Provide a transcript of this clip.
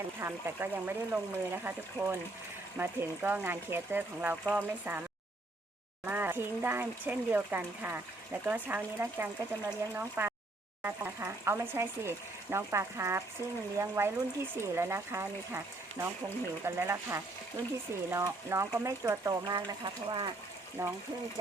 ทำแต่ก็ยังไม่ได้ลงมือนะคะ ทุกคนมาถึงก็งาน creator ของเราก็ไม่สามารถทิ้งได้เช่นเดียวกันค่ะ แล้วก็เช้านี้รักจังก็จะมาเลี้ยงน้องปลา นะคะ เอาไม่ใช่สิ น้องปลาคาร์ฟซึ่งเลี้ยงไว้รุ่นที่ 4 แล้วนะคะนี่ค่ะ น้องคงหิวกันแล้วล่ะค่ะ รุ่นที่ 4 น้องน้องก็ไม่ตัวโตมากนะคะ เพราะว่าน้องเพิ่งจะ